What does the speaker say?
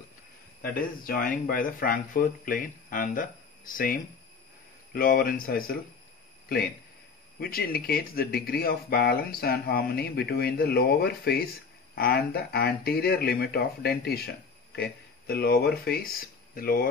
That is joining by the Frankfurt plane and the same lower incisal plane, which indicates the degree of balance and harmony between the lower face and the anterior limit of dentition. Okay, the lower face, the lower